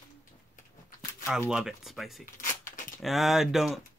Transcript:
I love it spicy. I don't.